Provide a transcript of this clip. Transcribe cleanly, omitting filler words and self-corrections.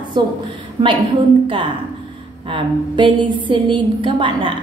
Dụng mạnh hơn cả penicillin các bạn ạ.